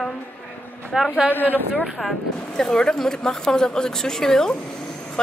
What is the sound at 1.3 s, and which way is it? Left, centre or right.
Speech, left.